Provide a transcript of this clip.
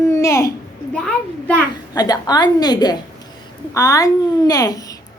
Anne. Ben. Hadi anne de. Anne.